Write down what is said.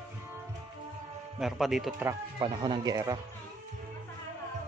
Meron pa dito truck panahon ng gera.